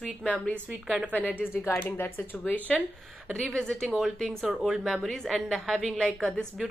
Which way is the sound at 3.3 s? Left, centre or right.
Centre.